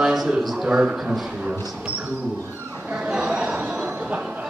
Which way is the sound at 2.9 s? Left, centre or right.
Centre.